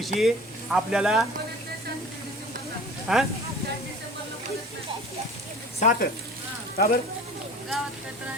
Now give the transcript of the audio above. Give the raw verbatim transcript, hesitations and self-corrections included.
दिवशी आपल्याला हा सात का बरं?